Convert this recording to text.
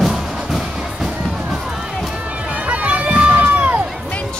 Mensch.